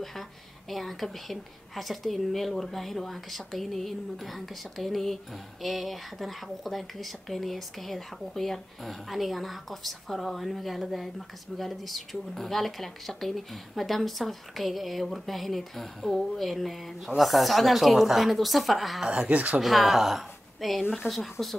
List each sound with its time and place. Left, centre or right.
0.7 s a woman's voice: centre
19.2 s speech: right
19.6 s a woman's voice: centre